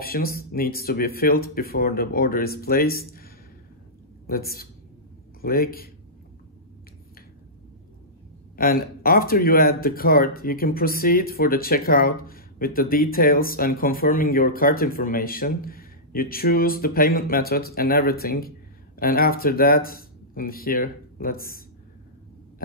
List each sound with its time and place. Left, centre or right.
0.0 s speech: left
4.3 s speech: left
8.5 s speech: left